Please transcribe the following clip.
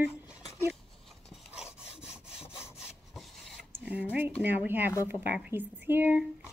All right, now we have both of our pieces here.